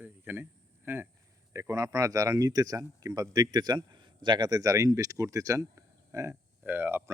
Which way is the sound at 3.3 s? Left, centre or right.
Right.